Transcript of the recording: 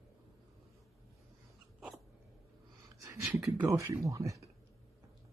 You could go if you wanted.